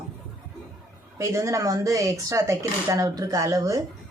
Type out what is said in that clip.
இப்போ இது வந்து நம்ம வந்து எக்ஸ்ட்ரா தைக்கிறதுக்கான விட்டுருக்க அளவு.